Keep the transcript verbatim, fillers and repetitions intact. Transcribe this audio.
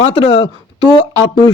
मात्र तो आत्मविश्वास.